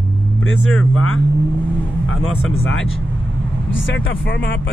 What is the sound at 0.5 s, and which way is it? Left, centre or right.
Speech, left.